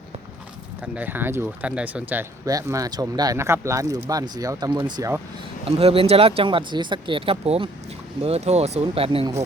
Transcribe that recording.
ท่านใดหาอยู่ท่านใดสนใจ แวะมาชมได้นะครับ ร้านอยู่บ้านเสียวตำบลเสียวอำเภอเบญจลักษ์จังหวัดศรีสะเกษครับผม เบอร์โทร 0816